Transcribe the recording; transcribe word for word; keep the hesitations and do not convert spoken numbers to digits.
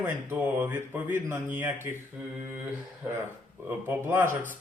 То відповідно ніяких е, е, поблажок.